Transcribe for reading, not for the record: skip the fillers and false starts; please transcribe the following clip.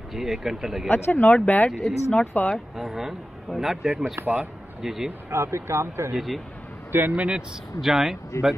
जी, 1 घंटा लगेगा। अच्छा, not bad, it's not far. हाँ, not that much far. जी। आप एक काम करें, जी। 10 मिनट्स जाएं।